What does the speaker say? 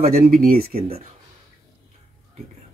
वजन भी नहीं है इसके अंदर, ठीक है।